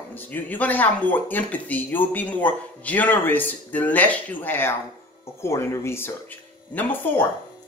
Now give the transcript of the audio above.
You're going to have more empathy. You'll be more generous the less you have, according to research. Number 4.